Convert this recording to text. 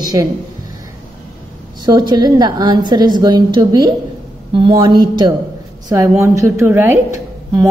So children, the answer is going to be monitor. So I want you to write monitor.